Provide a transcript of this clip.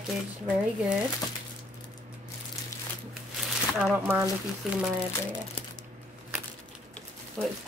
Packaged very good. I don't mind if you see my address. So it's